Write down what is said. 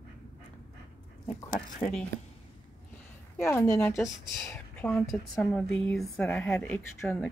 They're quite pretty. Yeah, and then I just planted some of these that I had extra in the